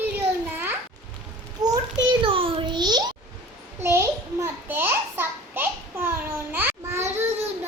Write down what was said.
ವಿಡಿಯೋನ ಪೂರ್ತಿ ನೋಡಿ, ಲೈಕ್ ಮತ್ತು ಸಬ್ಸ್ಕ್ರೈಬ್ ಮಾಡೋಣ ಮರುದು.